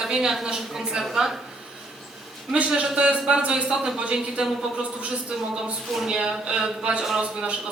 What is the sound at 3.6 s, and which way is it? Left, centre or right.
Speech, centre.